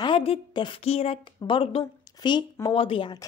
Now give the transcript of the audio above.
إعادة تفكيرك برضو في مواضيعك.